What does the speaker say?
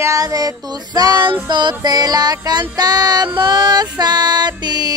De tu santo te la cantamos a ti.